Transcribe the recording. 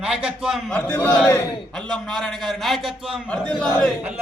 నాయకత్వం, అల్లం నారాయణ గారి నాయకత్వం.